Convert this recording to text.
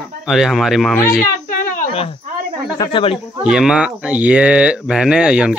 अरे हमारे मामे जी सबसे बड़ी ये माँ, ये बहन है, ये उनकी।